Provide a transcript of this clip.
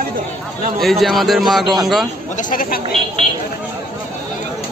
এই যে আমাদের মা গঙ্গা।